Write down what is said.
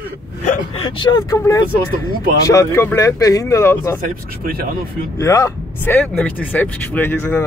Schaut komplett, Das ist aus der U-Bahn. Schaut komplett behindert aus. Also Selbstgespräche auch noch führen. Ja, selten, nämlich die Selbstgespräche sind.